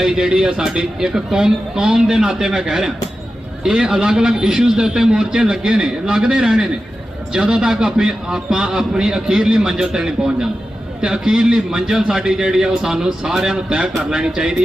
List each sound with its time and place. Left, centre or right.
0.0 s a man's voice: centre
13.7 s a man's voice: right